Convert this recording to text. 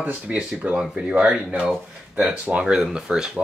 This to be a super long video. I already know that it's longer than the first vlog.